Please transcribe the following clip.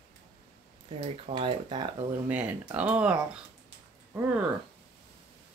Very quiet without the little man. Oh. Urgh.